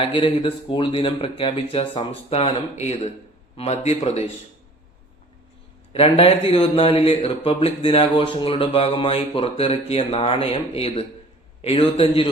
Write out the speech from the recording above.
Bag രഹിത school ദിനം പ്രഖ്യാപിച്ച സംസ്ഥാനം ഏത്? മധ്യപ്രദേശ്. 2024-ലെ റിപ്പബ്ലിക് ദിനാഘോഷങ്ങളുടെ ഭാഗമായി പുറത്തിറക്കിയ നാണയം ഏത്? 75.